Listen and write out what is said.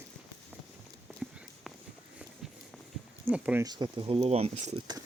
Ну, правильно сказати, голова мислити.